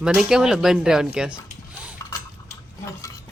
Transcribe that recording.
મને કેમ ઓલા બંધ રહેવાનું કે?